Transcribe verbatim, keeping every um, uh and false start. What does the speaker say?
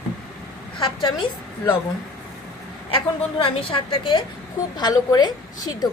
Half চামচ লবণ। এখন বন্ধুরা, আমি শাকটাকে খুব ভালো করে সিদ্ধ।